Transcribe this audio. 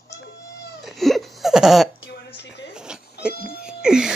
Do you want to sleep in?